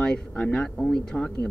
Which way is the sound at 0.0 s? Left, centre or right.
Centre.